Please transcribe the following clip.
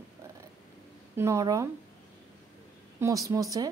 নরম মুচমুচে।